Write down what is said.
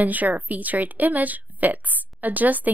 Ensure featured image fits. Adjusting